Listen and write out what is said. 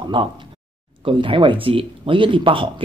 絡。具體位置位於聶伯河。